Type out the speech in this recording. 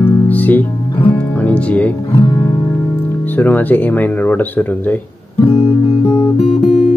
सी अनि जी है। सुरुमा चाहिँ ए माइनरबाट सुरु हुन्छ है।